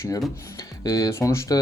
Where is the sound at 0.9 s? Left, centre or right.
Left.